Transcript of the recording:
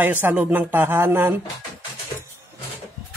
Tayo sa loob ng tahanan.